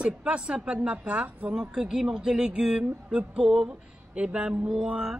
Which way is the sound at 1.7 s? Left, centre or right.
Centre.